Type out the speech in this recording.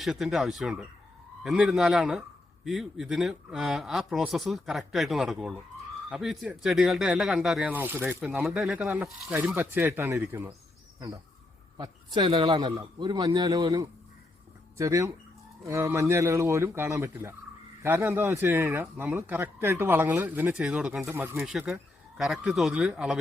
മഗ്നീഷ്യത്തിന്റെ ആവശ്യമുണ്ട്. എന്നിരുന്നാലാണ് ഇതിന് ആ പ്രോസസ്സ് കറക്റ്റായിട്ട് നടക്കുകയുള്ളൂ. അപ്പോൾ ഈ ചെടികളുടെ ഇല കണ്ടറിയാം നമുക്ക്. ഇപ്പം നമ്മുടെ ഇലയൊക്കെ നല്ല കരിം പച്ചയായിട്ടാണ് ഇരിക്കുന്നത്. കണ്ടോ, പച്ച ഇലകളാണെല്ലാം. ഒരു മഞ്ഞ ഇല പോലും, ചെറിയ മഞ്ഞ ഇലകൾ പോലും കാണാൻ പറ്റില്ല. കാരണം എന്താണെന്ന് വെച്ച് കഴിഞ്ഞാൽ നമ്മൾ കറക്റ്റായിട്ട് വളങ്ങൾ ഇതിന് ചെയ്തു കൊടുക്കുന്നുണ്ട്. മഗ്നീഷ്യമൊക്കെ കറക്റ്റ് തോതിൽ അളവിൽ.